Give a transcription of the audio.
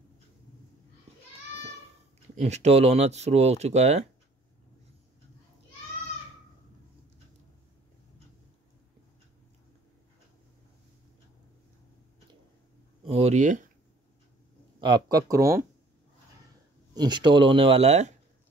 Install होना शुरू हो चुका है। और ये आपका क्रोम इंस्टॉल होने वाला है।